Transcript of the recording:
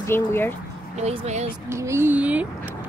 Being weird. Anyways, my.